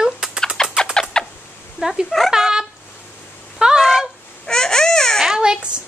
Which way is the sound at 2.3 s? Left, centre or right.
Centre.